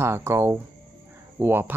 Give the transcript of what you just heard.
怕高，我怕。